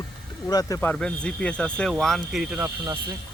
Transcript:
উড়াতে পারবেন। জিপিএস আছে, 1K return option আছে।